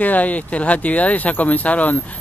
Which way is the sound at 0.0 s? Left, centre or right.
Left.